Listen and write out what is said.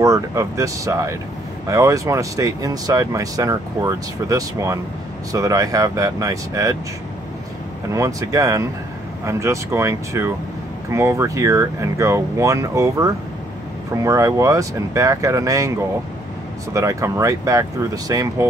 Of this side. I always want to stay inside my center chords for this one so that I have that nice edge. And once again, I'm just going to come over here and go one over from where I was and back at an angle so that I come right back through the same hole.